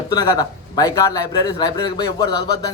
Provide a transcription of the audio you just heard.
చెప్తున్నా కదా, boycott libraries, లైబ్రరీకి పోయి ఎవ్వరు చదవద్దని.